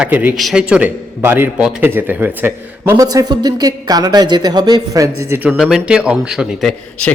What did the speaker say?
তাকে রিকশায় চড়ে বাড়ির পথে যেতে হয়েছে। মোহাম্মদ সাইফুদ্দিনকে কানাডায় যেতে হবে ফ্র্যাঞ্চাইজি টুর্নামেন্টে অংশ নিতে।